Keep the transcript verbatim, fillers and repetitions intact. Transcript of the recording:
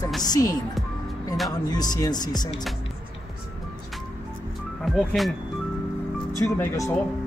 And seen in our new C N C Center. I'm walking to the megastore.